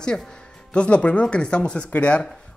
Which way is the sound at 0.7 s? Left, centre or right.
Left.